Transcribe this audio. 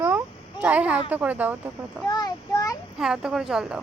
চাই, হ্যাঁ, ওতে করে দাও, ওতে করে দাও। হ্যাঁ, ওতে করে জল দাও।